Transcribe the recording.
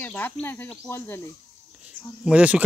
भात नाही, सगळं पोल झाले. म्हणजे सुका.